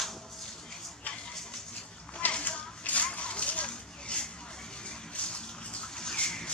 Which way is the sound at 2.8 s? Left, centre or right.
Left.